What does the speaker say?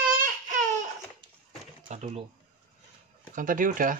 Ntar dulu. Kan tadi udah.